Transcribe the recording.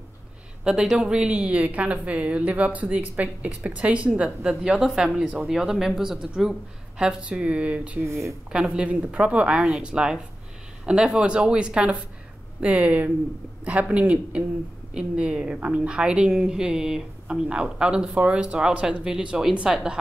That they don't really kind of live up to the expectation that the other families or the other members of the group have to kind of living the proper Iron Age life. And therefore it's always kind of happening in the, I mean, hiding, I mean, out in the forest or outside the village or inside the